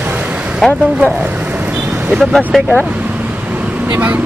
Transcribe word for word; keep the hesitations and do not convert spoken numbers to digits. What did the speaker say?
Ano itong pla- ito plastic, ano? Hindi, bago.